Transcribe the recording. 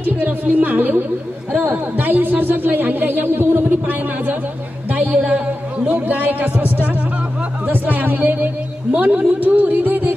टिपेर फिल्ममा हाल्यौँ र दाई सर्जकलाई हामीलाई यहाँ उभाउन पनि पायौँ। आज दाई एउटा लोक गायकका स्रष्टा, जसलाई हामीले मन मुटु हृदयदेखि।